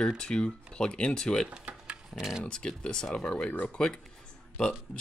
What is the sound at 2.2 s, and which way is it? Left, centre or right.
Speech, centre.